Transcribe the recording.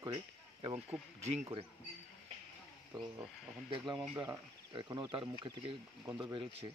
করে এবং খুব ড্রিঙ্ক করে। তো এখন দেখলাম আমরা এখনও তার মুখে থেকে গন্ধ বেরোচ্ছে।